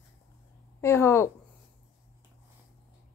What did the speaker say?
Hey, Hope.